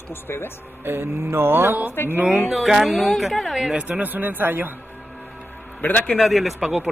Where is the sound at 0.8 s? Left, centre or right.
Right.